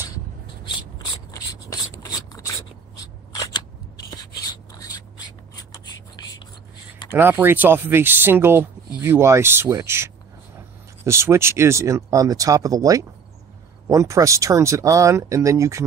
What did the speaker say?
And operates off of a single UI switch. The switch is on the top of the light. One press turns it on, and then you can